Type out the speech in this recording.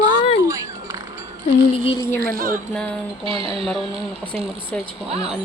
Ang hilig-hilig niya manood ng kung ano-ano, marunong na kasi mag-search kung ano-ano.